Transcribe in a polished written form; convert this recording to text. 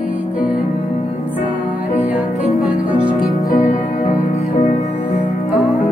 Idem caria, keď ma nôžky bolia.